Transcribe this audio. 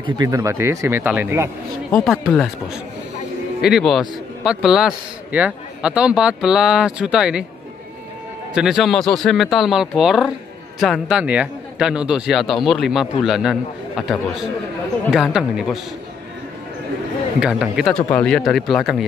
Lagi pinten Pak De, si metal ini? Oh, 14 bos. Ini bos, 14 ya, atau 14 juta ini. Jenisnya masuk simetal Malbor jantan ya. Dan untuk usia atau umur 5 bulanan ada bos. Ganteng ini bos. Ganteng. Kita coba lihat dari belakang ya.